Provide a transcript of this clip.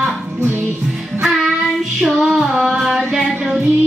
Wait, I'm sure there's no need.